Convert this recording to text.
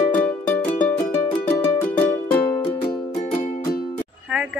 Hi.